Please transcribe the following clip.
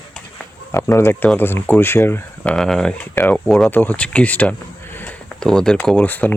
আপনারা দেখতে পারতেছেন ক্রোয়েশিয়ার, ওরা তো হচ্ছে খ্রিস্টান, তো ওদের কবরস্থান।